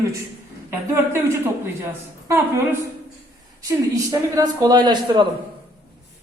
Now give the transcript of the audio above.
3. Yani 4 ile 3'ü toplayacağız. Ne yapıyoruz? Şimdi işlemi biraz kolaylaştıralım.